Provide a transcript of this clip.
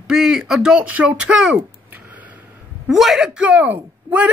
Be adult show too. Way to go! Way to